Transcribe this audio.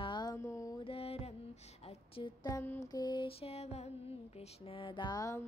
Damodaram Achyutam Keshavam Krishna.